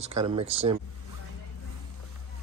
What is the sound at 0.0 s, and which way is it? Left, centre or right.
Speech, centre.